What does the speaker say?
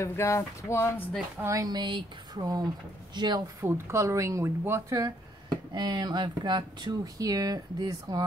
I've got ones that I make from gel food coloring with water, and I've got two here. These are